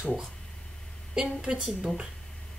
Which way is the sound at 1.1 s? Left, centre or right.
Centre.